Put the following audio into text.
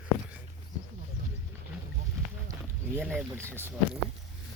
VNI bedsheets వారి.